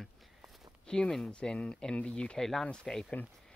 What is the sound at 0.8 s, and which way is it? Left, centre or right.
Speech, centre.